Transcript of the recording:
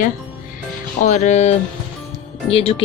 और ये जो।